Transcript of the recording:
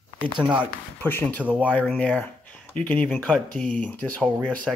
it to not push into the wiring there. You could even cut this whole rear section.